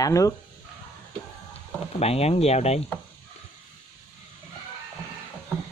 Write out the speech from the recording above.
Nước các bạn gắn vào đây.